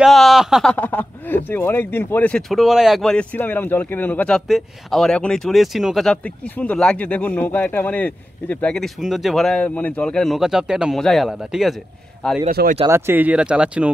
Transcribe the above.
সে অনেক দিন পরে, সে ছোটোবেলায় একবার এসেছিলাম এরকম জলকেরে নৌকা চাপতে, আবার এখন এই চলে এসেছি নৌকা চাপতে। কি সুন্দর লাগছে দেখুন নৌকা একটা, মানে এই যে প্রাকৃতিক সৌন্দর্যে ভরা, মানে জলকারে নৌকা চাপতে একটা মজাই আলাদা, ঠিক আছে। আর এরা সবাই চালাচ্ছে, এই যে এরা চালাচ্ছে নৌকা।